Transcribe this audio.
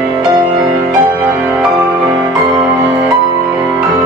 (no speech)